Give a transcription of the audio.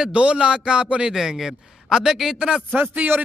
2 लाख का आपको नहीं देंगे। अब देखें इतना सस्ती और।